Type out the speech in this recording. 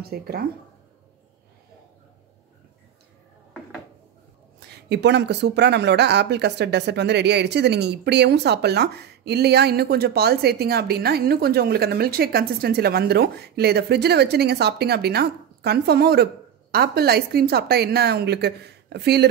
சேர்க்குறேன். இப்போ நமக்கு சூப்பராக நம்மளோட apple custard dessert வந்து ரெடி ஆயிடுச்சு. இதை நீங்கள் இப்படியேவும் சாப்பிட்லாம், இல்லையா இன்னும் கொஞ்சம் பால் சேர்த்திங்க அப்படின்னா இன்னும் கொஞ்சம் உங்களுக்கு அந்த மில்க் ஷேக் கன்சிஸ்டன்சியில் வந்துடும். இல்லை இதை ஃப்ரிட்ஜில் வச்சு நீங்கள் சாப்பிட்டீங்க அப்படின்னா கன்ஃபார்மாக ஒரு apple ice cream சாப்பிட்டா என்ன உங்களுக்கு ஃபீல்.